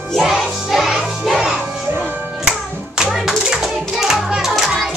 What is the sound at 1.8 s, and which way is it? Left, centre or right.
Music, right.